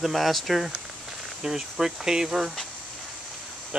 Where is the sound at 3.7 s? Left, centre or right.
Centre.